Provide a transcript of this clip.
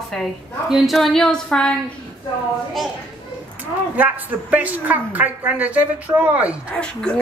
You enjoying yours, Frank? That's the best cupcake Grandad's ever tried. That's good.